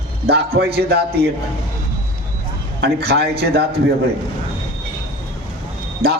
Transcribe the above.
दाखवायचे दात एक आणि खायचे दात वेगळे.